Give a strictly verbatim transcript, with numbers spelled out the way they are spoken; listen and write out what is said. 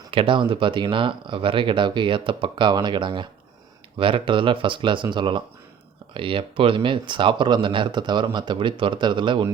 கெடா வந்து பார்த்திங்கன்னா விரை கெடாவுக்கு ஏற்ற பக்காவான கெடாங்க. விரட்டுறதுல ஃபஸ்ட் கிளாஸ்ன்னு சொல்லலாம். எப்பொழுதுமே சாப்பிட்ற அந்த நேரத்தை தவிர மற்றபடி துரத்துறதுல.